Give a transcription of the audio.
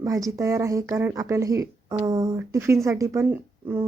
भाजी तयार आहे, कारण आपल्याला ही टिफिनसाठी पण.